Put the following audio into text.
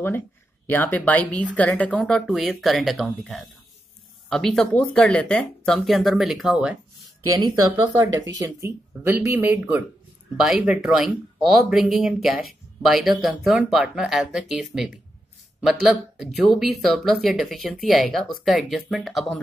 लोगों ने यहाँ पे by B's current account और to as current account दिखाया था। अभी सपोज कर लेते हैं, सम के अंदर में लिखा हुआ है कि any surplus or deficiency will be made good by withdrawing or bringing in cash by the concerned partner as the case may be। मतलब जो भी सरप्लस या डेफिशिएंसी आएगा उसका एडजस्टमेंट अब हम